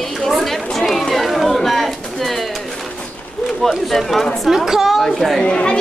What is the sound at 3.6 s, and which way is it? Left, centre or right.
Speech, centre.